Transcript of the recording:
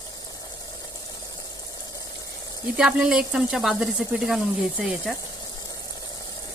इथे आपल्याला 1 चमचा बाजरीचं पीठ घालून घ्यायचं आहे याच्यात.